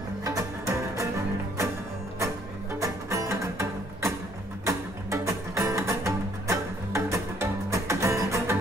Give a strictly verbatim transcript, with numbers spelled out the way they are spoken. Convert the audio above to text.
(no speech)